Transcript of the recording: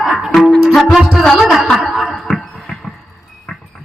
हा प्लास्टर झालं का?